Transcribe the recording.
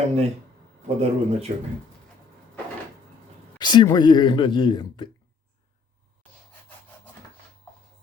Подаруночок. Всі мої інгредієнти.